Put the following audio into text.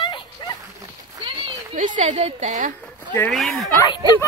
Mis te teete, jah? Kevin!